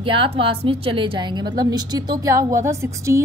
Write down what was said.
अज्ञातवास में चले जाएंगे। मतलब निश्चित तो क्या हुआ था, 16